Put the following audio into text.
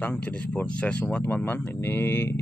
Jenis bonsai semua teman-teman. Ini.